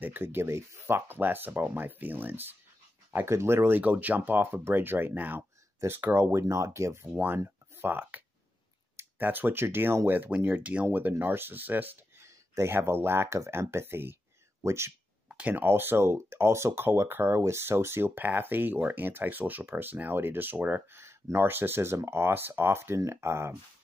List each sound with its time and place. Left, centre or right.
0.0 s speech: right
3.3 s speech: right
3.8 s speech: right
6.4 s speech: right
7.2 s speech: right
9.2 s speech: right
12.2 s speech: right
14.6 s speech: right
15.2 s a sound: right
15.6 s speech: right
20.9 s speech: right